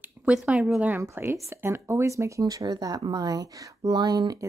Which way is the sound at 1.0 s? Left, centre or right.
Right.